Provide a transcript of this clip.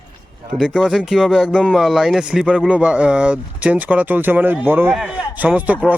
তো দেখতে পাচ্ছেন কীভাবে একদম লাইনের স্লিপারগুলো চেঞ্জ করা চলছে, মানে বড় সমস্ত ক্রস।